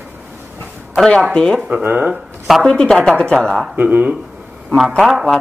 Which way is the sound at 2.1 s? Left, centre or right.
Centre.